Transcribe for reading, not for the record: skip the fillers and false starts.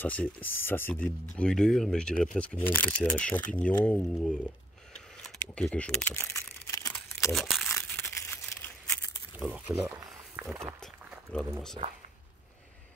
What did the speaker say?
Ça c'est des brûlures, mais je dirais presque même que c'est un champignon ou quelque chose. Voilà. Alors que là, intact. Regardez-moi ça.